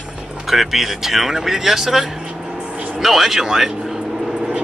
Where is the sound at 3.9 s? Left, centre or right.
Centre.